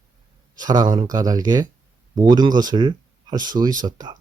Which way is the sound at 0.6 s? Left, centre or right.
Centre.